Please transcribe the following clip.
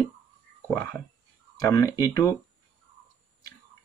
কোৱা হয়। তাৰমানে এইটো।